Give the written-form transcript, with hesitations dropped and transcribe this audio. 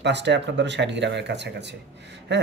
পাঁচটায় আপনার ধরো 60 গ্রামের কাছাকাছি। হ্যাঁ।